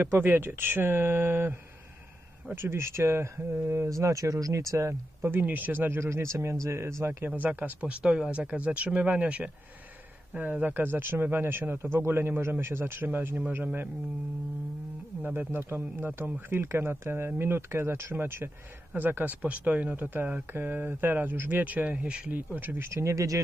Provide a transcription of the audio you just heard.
Powiedzieć. Oczywiście znacie różnicę, powinniście znać różnicę między znakiem zakaz postoju a zakaz zatrzymywania się. Zakaz zatrzymywania się, no to w ogóle nie możemy się zatrzymać, nie możemy nawet na tą chwilkę, na tę minutkę zatrzymać się. A zakaz postoju, no to tak teraz już wiecie, jeśli oczywiście nie wiedzieliście.